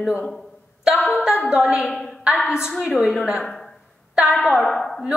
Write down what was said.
তখন তার দলের আর কিছুই রইল না। তারপর।